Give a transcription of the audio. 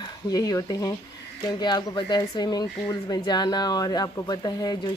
यही होते हैं, क्योंकि आपको पता है स्विमिंग पूल्स में जाना और आपको पता है जो।